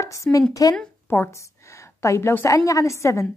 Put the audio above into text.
من 10 parts. طيب لو سألني عن ال 7.